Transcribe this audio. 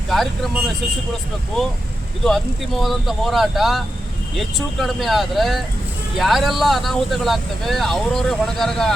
ಕಾರ್ಯಕ್ರಮವನ್ನು ಯಶಸ್ವಿಗೊಳಿಸಬೇಕು. ಇದು ಅಂತಿಮವಾದಂಥ ಹೋರಾಟ. ಹೆಚ್ಚು ಕಡಿಮೆ ಆದರೆ ಯಾರೆಲ್ಲ ಅನಾಹುತಗಳಾಗ್ತವೆ ಅವರವರೇ ಹೊಣೆಗಾರ.